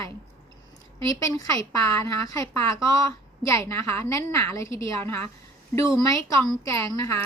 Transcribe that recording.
อันนี้เป็นไข่ปลานะคะ ไข่ปลาก็ใหญ่นะคะ แน่นหนาเลยทีเดียวนะคะ ดูไม่กองแกงนะคะ